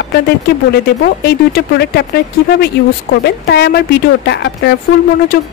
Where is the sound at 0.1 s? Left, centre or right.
Left.